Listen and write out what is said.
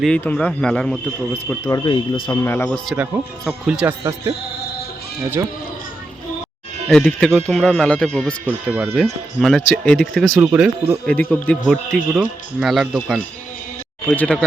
এই তোমরা মেলার মধ্যে প্রবেশ করতে পারবে। এইগুলো সব মেলা বসছে, দেখো সব খুলছে আস্তে আস্তে। এই এদিক থেকেও তোমরা মেলাতে প্রবেশ করতে পারবে। মানে হচ্ছে এদিক থেকে শুরু করে পুরো এদিক অবধি ভর্তি পুরো মেলার দোকান। ওই যে দেখো।